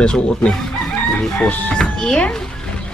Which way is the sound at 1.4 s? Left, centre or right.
Left.